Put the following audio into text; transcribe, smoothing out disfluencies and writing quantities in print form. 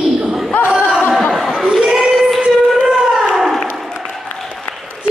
Есть, ура!